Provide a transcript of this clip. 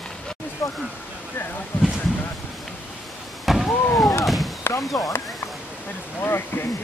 This fucking yeah. Sometimes they just work.